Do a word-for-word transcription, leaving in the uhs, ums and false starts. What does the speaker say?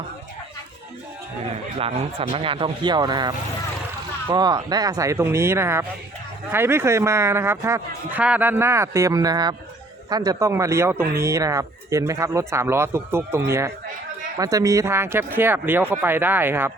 เอ่อหลังสำนักงานท่องเที่ยวนะครับ ก็ได้อาศัยตรงนี้นะครับ ใครไม่เคยมานะครับ ถ้าถ้าด้านหน้าเต็มนะครับ ท่านจะต้องมาเลี้ยวตรงนี้นะครับ เห็นไหมครับรถสามล้อตุกๆ ตรงเนี้ย มันจะมีทางแคบๆเลี้ยวเข้าไปได้ครับ